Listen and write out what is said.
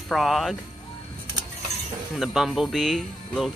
Frog and the bumblebee, little